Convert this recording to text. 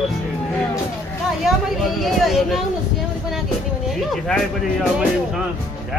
ल, यःमरि यही हो, हेर्न आउनुहोस्, यःमरि बनाएको हेर्ने भने, होइन? झीथाय् पनि यःमरि।